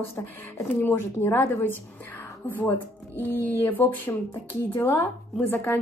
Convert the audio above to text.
Это не может не радовать. Вот. И, в общем, такие дела. Мы заканчиваем.